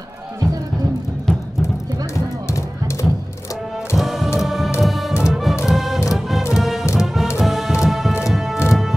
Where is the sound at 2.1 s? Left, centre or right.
Left.